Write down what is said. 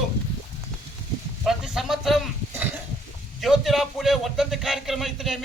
ప్రతి సంవత్సరం జ్యోతిరావు పూలే వర్ధంతి కార్యక్రమం అయితేనేమి.